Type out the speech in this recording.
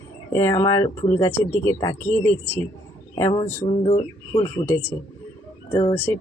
আমার ফুল গাছের দিকে তাকিয়ে দেখছি এমন সুন্দর ফুল ফুটেছে। তো সে।